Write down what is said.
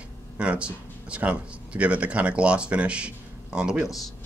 You know, it's kind of to give it the kind of gloss finish on the wheels.